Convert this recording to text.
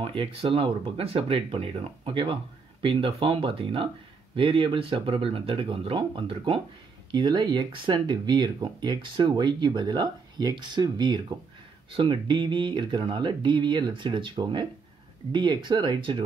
X எல்லாம் ஒரு பக்கம் செப்பரேட் பண்ணிடணும். ஓகேவா? இப்போ இந்த ஃபார்ம் பார்த்தீங்கன்னா வேரியபிள் செப்பரபிள் மெத்தடுக்கு வந்திருக்கும். இதில் X and we இருக்கும். எக்ஸு ஒய்க்கு பதிலாக எக்ஸு we இருக்கும். ஸோ இங்கே டிவி இருக்கிறனால டிவியை லெஃப்ட் சைடு வச்சுக்கோங்க, டிஎக்ஸை ரைட் சைடு.